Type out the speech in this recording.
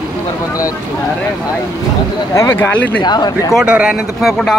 अरे भाई अबे गाली नहीं, रिकॉर्ड हो रहा है, नहीं तो फोटो।